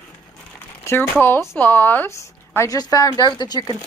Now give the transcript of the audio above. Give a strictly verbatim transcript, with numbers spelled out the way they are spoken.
Two coleslaws. I just found out that you can